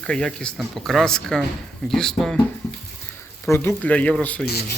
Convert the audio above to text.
Якісна покраска. Дійсно, продукт для Євросоюзу.